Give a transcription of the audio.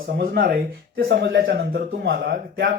समजणार आहे. ते समजल्याच्या नंतर तुम्हाला त्या